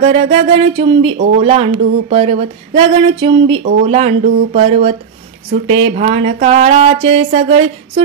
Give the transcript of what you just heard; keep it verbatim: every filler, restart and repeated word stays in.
गगनचुंबी ओलांडू पर्वत, गगनचुंबी ओलांडू पर्वत. सुटे भान काळाचे सगळे.